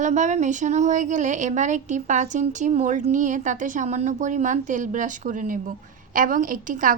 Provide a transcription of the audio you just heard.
ভালোভাবে মেশানো হয়ে গেলে এবার একটি 5 ইঞ্চি মোল্ড নিয়ে তাতে সামান্য পরিমাণ তেল ব্রাশ করে নেব এবং একটি কাগজ।